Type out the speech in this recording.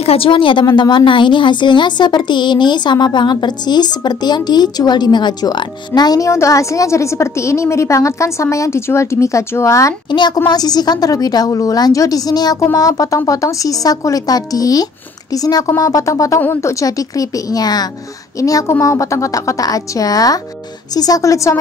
Gacuan ya teman-teman. Nah, ini hasilnya seperti ini, sama banget persis seperti yang dijual di Mie Gacoan. Nah, ini untuk hasilnya jadi seperti ini, mirip banget kan sama yang dijual di Mie Gacoan. Ini aku mau sisihkan terlebih dahulu. Lanjut di sini aku mau potong-potong sisa kulit tadi. Di sini aku mau potong-potong untuk jadi keripiknya. Ini aku mau potong kotak-kotak aja. Sisa kulit somai.